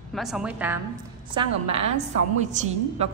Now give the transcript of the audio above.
Mã 68 sang ở mã 619 và.